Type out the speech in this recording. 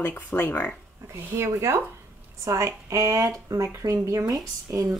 Flavor. Okay, here we go. So I add my cream beer mix in.